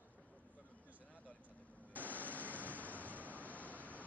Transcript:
Ko je bio Senado, ali sad te promuju.